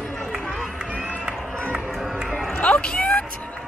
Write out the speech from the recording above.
Oh, cute!